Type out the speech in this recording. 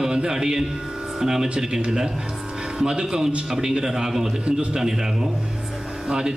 வந்து அடியேன் நான் அமைச்சிருக்கேன். இதில் மதுகவுஞ்ச் அப்படிங்கிற ராகம், அது ஹிந்துஸ்தானி ராகம். ஆதி.